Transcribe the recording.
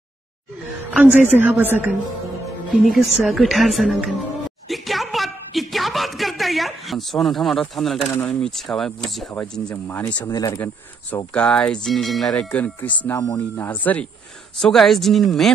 आं जायजों हाबा जागोन बिनि गोसोआ गोथार जानांगोन। ये क्या बात करता है यार। स' नोंथांमोनाथ' थामनेल नायनानै मिथिखाबाय, बुजिखाबाय दिनै जों मानि सोमोन्दै रायलायगोन। स' गाइस, दिनै जों रायलायगोन कृष्णा मनि नार्जारि। स' गाइस, दिनैनि मेन।